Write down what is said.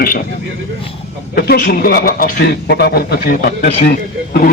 এত সুন্দর আমরা আছি, কথা বলতেছি, থাকতেছি।